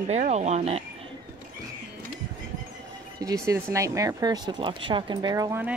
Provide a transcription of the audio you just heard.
Barrel on it. Did you see this nightmare purse with lock, shock, and barrel on it?